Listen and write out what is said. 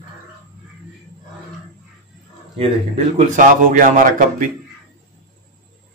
ये देखिए बिल्कुल साफ हो गया हमारा कप भी।